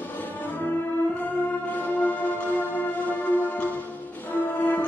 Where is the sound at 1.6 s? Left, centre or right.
Left.